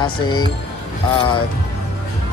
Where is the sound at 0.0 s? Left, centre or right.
Centre.